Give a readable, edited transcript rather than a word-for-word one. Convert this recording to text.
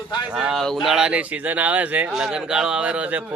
હા, ઉનાળાની સીઝન આવે છે, લગનગાળો આવેલો છે.